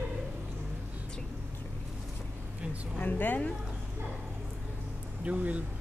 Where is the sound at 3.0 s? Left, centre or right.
Left.